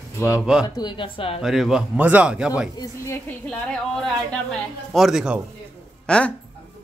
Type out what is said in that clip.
वाह वाह, बथुए का साग। अरे वाह, मजा आ गया भाई। इसलिए खिलखिला रहे। और आइटम है और दिखाओ। हैं?